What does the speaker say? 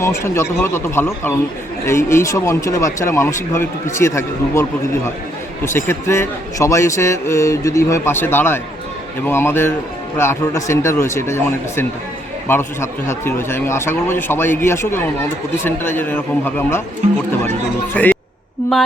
অনুষ্ঠান যত হবে তত ভালো, কারণ এই সব অঞ্চলে বাচ্চারা মানসিকভাবে একটু পিছিয়ে থাকে, দুর্বল প্রকৃতির হয়। তো সেক্ষেত্রে সবাই এসে যদি এইভাবে পাশে দাঁড়ায়, এবং আমাদের প্রায় 18টা সেন্টার রয়েছে, এটা যেমন একটা সেন্টার, 1200 ছাত্রছাত্রী রয়েছে। আমি আশা করবো যে সবাই এগিয়ে আসুক এবং আমাদের প্রতি সেন্টারে যেন এরকমভাবে আমরা করতে পারি দোল উৎসব।